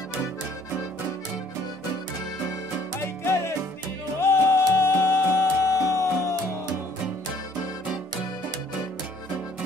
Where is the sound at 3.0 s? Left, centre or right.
Left.